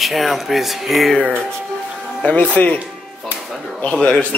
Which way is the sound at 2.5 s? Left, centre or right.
Left.